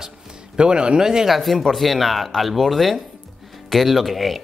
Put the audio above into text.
Pero bueno, no llega al 100% al borde, que es lo que